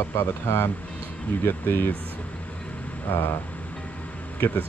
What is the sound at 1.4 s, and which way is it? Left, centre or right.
Speech, left.